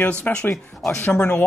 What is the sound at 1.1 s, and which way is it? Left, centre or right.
Speech, left.